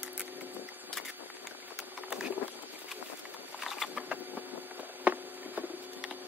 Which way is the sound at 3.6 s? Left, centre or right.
Centre.